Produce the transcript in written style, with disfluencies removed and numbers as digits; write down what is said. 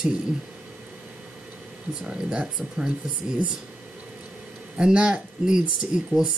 I'm sorry, that's a parentheses. And that needs to equal